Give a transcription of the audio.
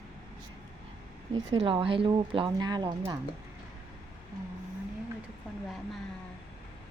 นี่คือรอให้รูปล้อมหน้าล้อมหลัง อ๋อ นี่คือทุกคนแวะมา